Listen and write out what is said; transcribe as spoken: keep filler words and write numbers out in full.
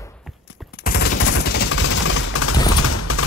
(no speech)